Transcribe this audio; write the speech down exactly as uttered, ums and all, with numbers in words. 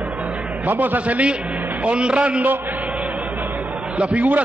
Vamos a seguir honrando la figura.